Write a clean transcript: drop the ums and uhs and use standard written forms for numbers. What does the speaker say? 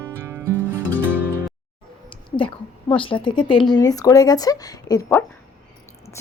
দেখো মশলা থেকে তেল রিলিজ করে গেছে। এরপর।